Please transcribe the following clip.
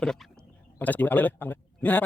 ต้องใช้ skill เอาเลยเลยเอาเลยนี่นะ